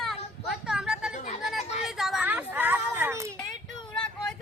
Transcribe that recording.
ওই তো আমরা তাহলে তিনজনে গুলি যাবানি। একটু ওরা কই।